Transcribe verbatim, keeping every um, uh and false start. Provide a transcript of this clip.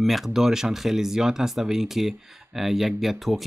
مقدارشان خیلی زیاد هست و اینکه یک توکن.